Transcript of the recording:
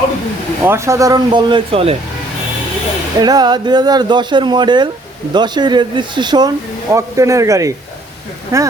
অসাধারণ বললেই চলে। এটা 2010-এর মডেল, 10-এর রেজিস্ট্রেশন, অকটেনের গাড়ি। হ্যাঁ।